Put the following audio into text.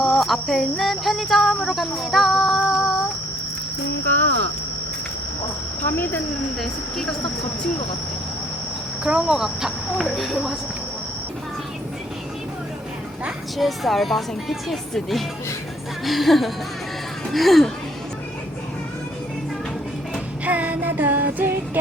앞에 있는 편의점으로 갑니다. 뭔가 밤이 됐는데 습기가 싹 걷힌 것 같아. 그런 것 같아. GS 알바생 PTSD. 하나 더 줄게.